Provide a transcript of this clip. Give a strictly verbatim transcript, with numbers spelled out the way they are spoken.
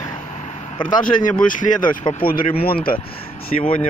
Продолжение будет следовать по поводу ремонта. Сегодня.